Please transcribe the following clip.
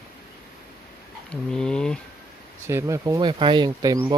มีเศษไม้พงไม้ไผ่ยังเต็ม